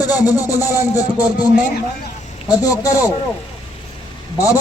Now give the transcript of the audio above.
ముందుకుండాలని చెప్పి కోరుతున్నాం. ప్రతి ఒక్కరూ బాబా.